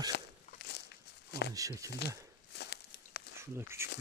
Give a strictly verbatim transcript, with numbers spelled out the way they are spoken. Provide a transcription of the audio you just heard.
Aynı şekilde şurada küçük.